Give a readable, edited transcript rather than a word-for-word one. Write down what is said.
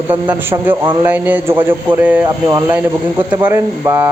দোকানদার সঙ্গে অনলাইনে যোগাযোগ করে আপনি অনলাইনে বুকিং করতে পারেন বা।